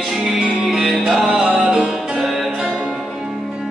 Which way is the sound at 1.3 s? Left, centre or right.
Centre.